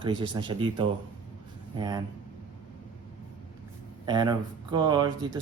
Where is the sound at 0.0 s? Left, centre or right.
Centre.